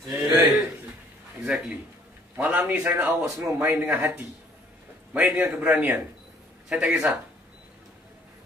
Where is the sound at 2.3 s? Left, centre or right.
Right.